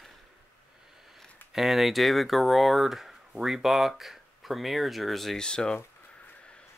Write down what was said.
And a David Garrard Reebok Premier jersey. So